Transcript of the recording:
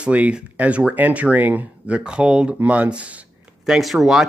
As we're entering the cold months. Thanks for watching.